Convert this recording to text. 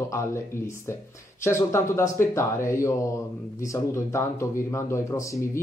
Alle liste. C'è soltanto da aspettare, io vi saluto intanto, vi rimando ai prossimi video.